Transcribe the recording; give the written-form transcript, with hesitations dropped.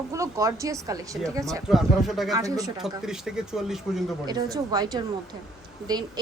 সবগুলো gorgeous collection, ঠিক আছে? মাত্র 1800 টাকা থাকবে, 36 থেকে 44 পর্যন্ত বডি। এটা হচ্ছে হোয়াইটের মধ্যে। দেন।